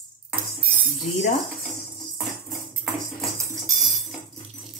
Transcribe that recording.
जीरा।